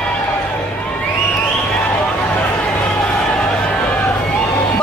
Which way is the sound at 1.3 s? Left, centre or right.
Centre.